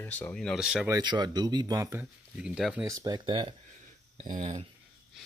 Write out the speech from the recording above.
So, you know, the Chevrolet truck do be bumping. You can definitely expect that. And